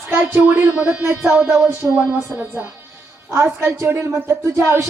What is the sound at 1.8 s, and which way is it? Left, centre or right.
Speech, right.